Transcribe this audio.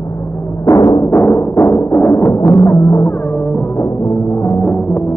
(no speech)